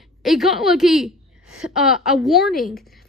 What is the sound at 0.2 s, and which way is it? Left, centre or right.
A woman's voice, centre.